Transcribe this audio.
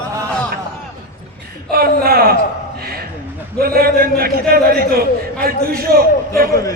আল্লাহ, গলায় দেন না, কিতা দাড়ি তো, আজ 200।